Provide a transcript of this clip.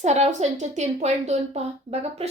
सराव संच 3.2 पहा. बघा.